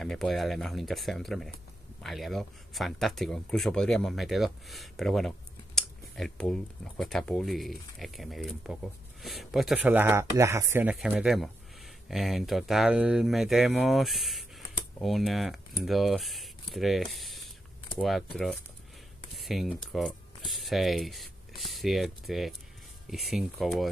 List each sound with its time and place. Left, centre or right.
0.0 s speech: centre
5.8 s scissors: centre
7.0 s speech: centre